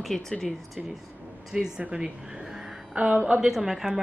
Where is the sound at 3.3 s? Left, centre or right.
Centre.